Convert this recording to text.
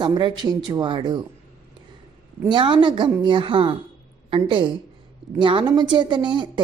సంరక్షించువాడు. జ్ఞానగమ్య అంటే జ్ఞానము చేతనే.